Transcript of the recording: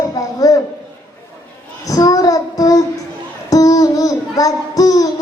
ரஹீம். சூரத்துல் தீனி வத்தீனி.